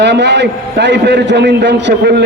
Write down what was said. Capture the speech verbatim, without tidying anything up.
দয়াময়, তাইফের জমিন ধ্বংস করলে।